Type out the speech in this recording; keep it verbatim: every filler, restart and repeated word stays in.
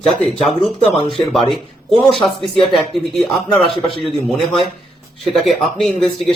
যাতে জাগরুকতা মানুষের বাড়ে। কোনো সাসপিসিয়াস অ্যাক্টিভিটি আপনার আশেপাশে যদি মনে হয়, সেটাকে আপনি ইনভেস্টিগেশন।